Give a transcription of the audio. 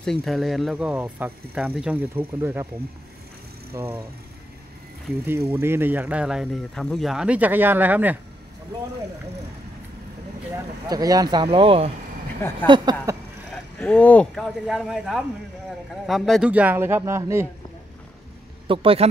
ซิ่งไทยแลนด์แล้วก็ฝากติดตามที่ช่อง YouTube กันด้วยครับผม ก็ อยู่ที่อู่นี้เนี่ยอยากได้อะไรนี่ทำทุกอย่าง อันนี้จักรยานอะไรครับเนี่ย สามล้อด้วยเหรอ จักรยานสามล้อเหรอ โอ้ เขาเอาจักรยานมาให้ทำ ทำได้ทุกอย่างเลยครับนะนี่ ตกไปคัน